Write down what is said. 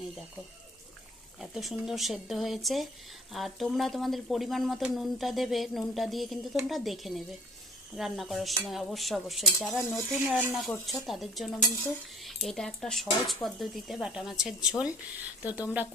এই দেখো এত সুন্দর সেদ্ধ হয়েছে। আর তোমরা তোমাদের পরিমাণ মতো নুনটা দেবে, নুনটা দিয়ে কিন্তু তোমরা দেখে নেবে রান্না করার সময়। অবশ্য অবশ্যই যারা নতুন রান্না করছো তাদের জন্য কিন্তু এটা একটা সহজ পদ্ধতিতে বাটা মাছের ঝোল। তো তোমরা।